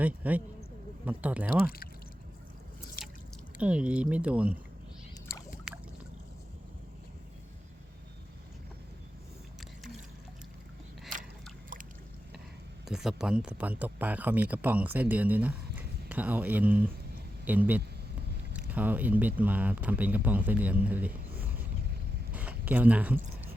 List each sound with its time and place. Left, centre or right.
0.0 s a man's voice: centre
3.0 s drip: left
3.6 s speech: centre
5.7 s a sound: centre
12.8 s speech: centre
20.8 s a sound: centre